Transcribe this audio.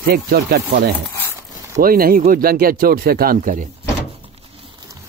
एक चोरकट पड़े हैं, कोई नहीं कोई डंके चोट से काम करे।